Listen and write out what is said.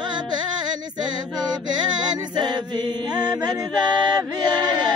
Beni sevi, beni sevi, beni sevi.